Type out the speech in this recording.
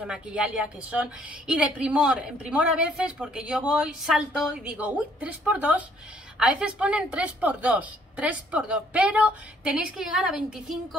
De Maquillalia que son, y de Primor. En Primor a veces, porque yo voy, salto y digo, uy, 3x2. A veces ponen 3x2, 3x2, pero tenéis que llegar a 25